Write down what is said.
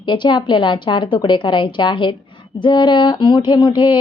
याचे आपल्याला 4 तुकडे करायचे आहेत. जर मोठे मोठे.